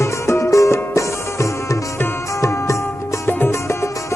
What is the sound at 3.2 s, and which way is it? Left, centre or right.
Music, left.